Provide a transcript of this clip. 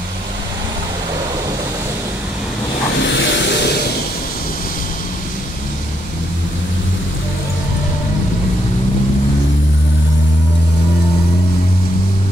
(no speech)